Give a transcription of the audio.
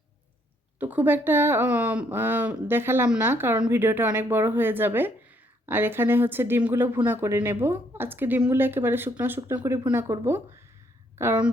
তো খুব একটা দেখালাম না, কারণ ভিডিওটা অনেক বড় হয়ে যাবে। আর এখানে হচ্ছে ডিমগুলো ভুনা করে নেব। আজকে ডিমগুলো একেবারে শুকনো শুকনো করে ভুনা করব, কারণ।